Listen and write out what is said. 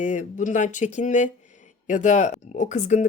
Bundan çekinme ya da o kızgınlık.